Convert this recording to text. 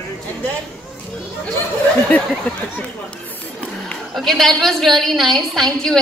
And then? Okay, that was really nice. Thank you.